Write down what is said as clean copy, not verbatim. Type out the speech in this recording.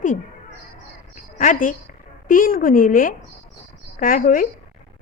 3 अधिक 3 गुणिले काय होईल?